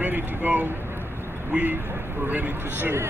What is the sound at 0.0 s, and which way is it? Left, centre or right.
Vehicle, right.